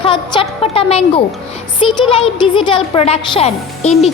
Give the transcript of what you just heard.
Chatpata mango, city light digital production, Indigo.